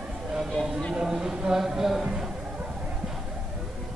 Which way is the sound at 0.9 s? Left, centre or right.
Centre.